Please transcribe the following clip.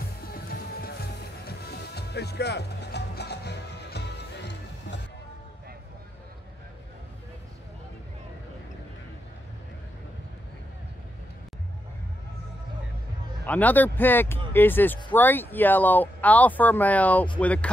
Hey, Scott. Another pick is this bright yellow Alfa Romeo with a